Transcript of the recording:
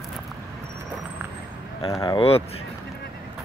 Ага, вот.